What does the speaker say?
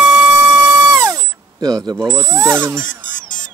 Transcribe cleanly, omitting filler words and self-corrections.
Ja, da war was mit deinem.